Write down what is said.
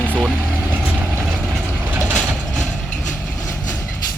0.